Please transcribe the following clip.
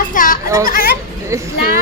Okay.